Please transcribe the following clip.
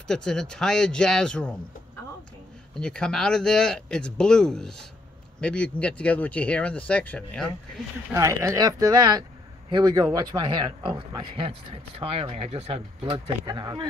It's an entire jazz room. Oh, okay. And you come out of there, it's blues. Maybe you can get together with your hair in the section, you know? All right, and after that, here we go. Watch my hand. Oh, my hand's it's tiring. I just had blood taken out.